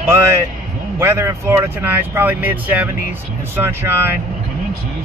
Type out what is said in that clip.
But weather in Florida tonight is probably mid-70s and sunshine.